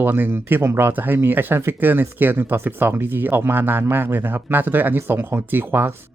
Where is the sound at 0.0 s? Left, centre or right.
Right.